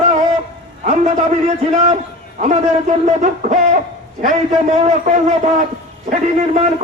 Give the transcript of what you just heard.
হোক। আমরা দাবি দিয়েছিলাম, আমাদের জন্য দুঃখ সেই যে মৌয়া কৌয়াবাদ সেটি নির্মাণ।